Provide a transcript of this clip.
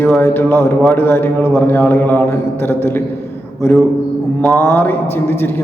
ആയിട്ടുള്ള ഒരുപാട് കാര്യങ്ങൾ പറഞ്ഞ ആളുകളാണ് ഇത്തരത്തിൽ ഒരു മാറി ചിന്തിച്ചിരിക്കുന്നത്.